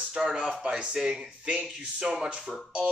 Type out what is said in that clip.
Start off by saying thank you so much for all